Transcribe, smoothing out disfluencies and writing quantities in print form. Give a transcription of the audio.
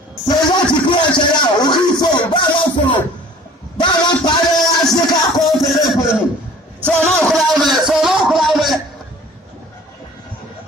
Président ti kú ɛtsɛ ya, o ki fo, ba ma fo, ba ma kpa ɖe asi ka kɔ tere ƒo nu. Fɔ ma kura mɛ, fɔ ma kura mɛ.